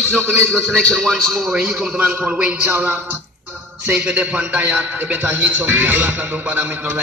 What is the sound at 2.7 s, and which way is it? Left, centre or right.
A man's voice, right.